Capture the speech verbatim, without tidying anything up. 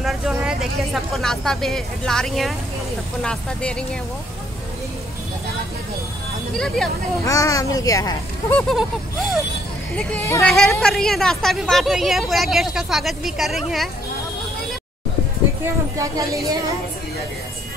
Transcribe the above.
जो है देखिए सबको नाश्ता भी ला रही हैं, सबको नाश्ता दे रही हैं वो। मिला दिया आपको? हाँ हाँ मिल गया है। पूरा हेल्प कर रही है, नाश्ता भी बांट रही है, पूरा गेस्ट का स्वागत भी कर रही हैं। देखिए हम क्या क्या लिए हैं।